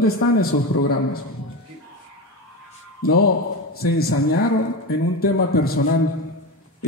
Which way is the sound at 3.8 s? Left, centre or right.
Left.